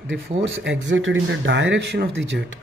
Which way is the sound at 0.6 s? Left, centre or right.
Right.